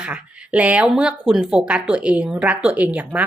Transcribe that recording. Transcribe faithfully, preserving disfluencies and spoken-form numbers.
ค่ะ แล้วเมื่อคุณโฟกัสตัวเองรักตัวเองอย่างมาก